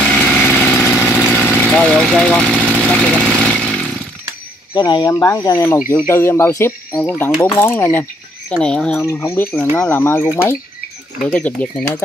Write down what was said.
Rồi ok con, tắt đi con. Cái này em bán cho anh em 1,4 triệu, em bao ship, em cũng tặng 4 món anh em. Cái này em không biết là nó là ma gu mấy, để cái chụp giật này nó.